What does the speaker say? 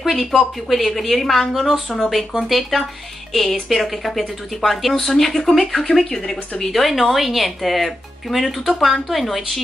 Quelli po' più quelli che gli rimangono, sono ben contenta e spero che capiate tutti quanti. Non so neanche come chiudere questo video e noi niente, più o meno tutto quanto, e noi ci